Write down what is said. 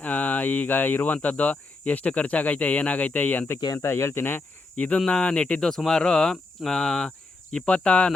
ಈಗ ಇರುವಂಥದ್ದು ಎಷ್ಟು ಖರ್ಚಾಗೈತೆ, ಏನಾಗೈತೆ, ಎಂತಕ್ಕೆ ಅಂತ ಹೇಳ್ತೀನಿ. ಇದನ್ನು ನೆಟ್ಟಿದ್ದು ಸುಮಾರು 24.